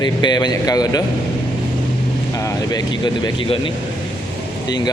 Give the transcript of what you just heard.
Repair banyak perkara dah. Ha, dia baik kira tu, baik kira ni. Tinggal.